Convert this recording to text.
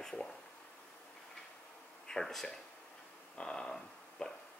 Before. Hard to say. But